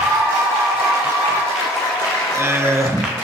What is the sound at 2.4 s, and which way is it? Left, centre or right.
Speech, right.